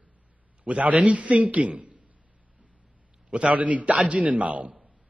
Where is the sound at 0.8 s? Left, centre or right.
Right.